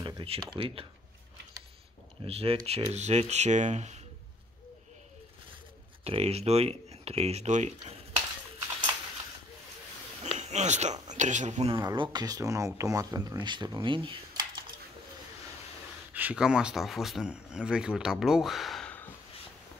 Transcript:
Pe circuit. 10, 10, 32, 32. Asta trebuie să-l punem la loc, este un automat pentru niște lumini. Și cam asta a fost în vechiul tablou.